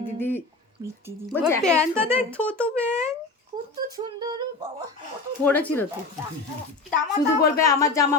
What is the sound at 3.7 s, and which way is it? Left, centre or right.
Speech, centre.